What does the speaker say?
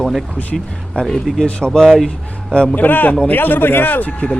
অনেক খুশি। আর এদিকে সবাই মোটামুটি আমরা অনেকক্ষণ ধরে আসছি, খিদে।